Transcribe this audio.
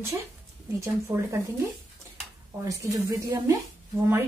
नीचे हम फोल्ड कर देंगे और इसकी जो विड्थ ली हमने वो हमारी।